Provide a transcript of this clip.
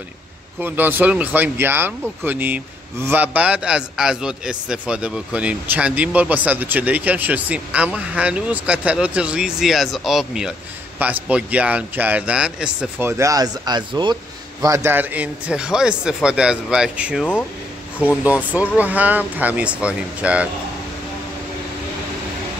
کندانسور رو می‌خوایم گرم بکنیم و بعد از ازت استفاده بکنیم. چندین بار با 141 هم شستیم اما هنوز قطرات ریزی از آب میاد. پس با گرم کردن، استفاده از ازت و در انتها استفاده از وکیوم، کندانسور رو هم تمیز خواهیم کرد.